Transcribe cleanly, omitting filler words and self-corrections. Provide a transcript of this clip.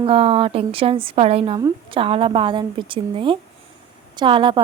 Tensions పడినాం. చాలా బాధ అనిపించింది. చాలా.